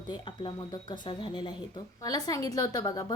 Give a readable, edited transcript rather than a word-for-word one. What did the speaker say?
आपला मोदक कसा झालेला आहे तो. मला सांगितलं होतं बघा.